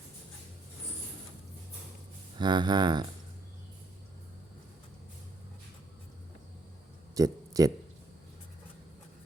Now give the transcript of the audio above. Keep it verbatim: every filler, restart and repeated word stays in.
ห้าห้า เจ็ดเจ็ด